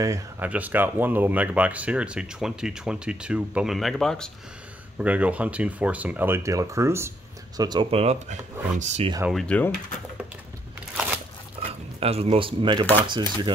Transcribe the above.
I've just got one little Megabox here. It's a 2022 Bowman Megabox. We're going to go hunting for some Elly De La Cruz. So let's open it up and see how we do. As with most Megaboxes, you're going